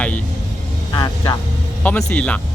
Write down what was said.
อาจจะ เพราะมันสี่หลัก